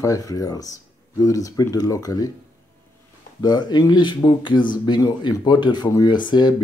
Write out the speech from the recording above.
5 riyals because it is printed locally. The English book is being imported from USA.